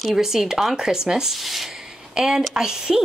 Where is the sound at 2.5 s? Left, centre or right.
Centre.